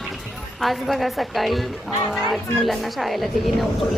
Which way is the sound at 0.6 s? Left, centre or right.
Centre.